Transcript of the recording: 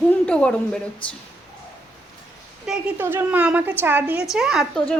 ঘুমটো গরম বেরোচ্ছে। দেখি তোজোর মা আমাকে চা দিয়েছে, আর তোজোর।